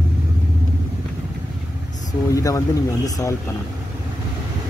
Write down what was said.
So இதை வந்து நீங்கள் வந்து சால்வ் பண்ணணும்.